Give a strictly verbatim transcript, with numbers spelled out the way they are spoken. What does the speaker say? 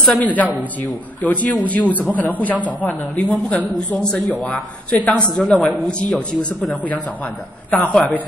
生命的叫无机物，有机物、无机物怎么可能互相转换呢？灵魂不可能无中生有啊，所以当时就认为无机有机物是不能互相转换的。当然后来被。